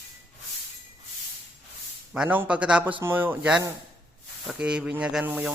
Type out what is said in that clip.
Manong, pagkatapos mo dyan, pakibinyagan mo yung